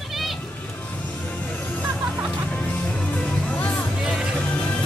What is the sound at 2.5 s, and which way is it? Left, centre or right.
Music, centre.